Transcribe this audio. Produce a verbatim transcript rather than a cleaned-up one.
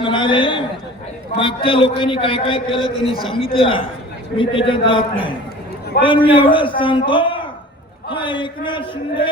म्हणाले, मागच्या लोकांनी काय काय केलं त्यांनी सांगितलेलं आहे. मी त्याच्यात जात नाही, पण मी एवढंच सांगतो, हा एकनाथ शिंदे.